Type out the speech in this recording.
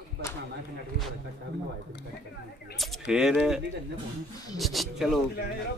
फिर चलो।